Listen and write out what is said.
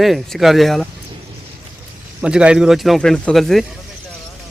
షికారు చేయాలి. మంచిగా ఐదుగురు వచ్చినాం ఫ్రెండ్స్తో కలిసి.